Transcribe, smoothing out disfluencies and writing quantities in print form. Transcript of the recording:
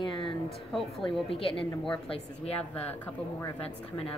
And hopefully we'll be getting into more places. We have a couple more events coming up.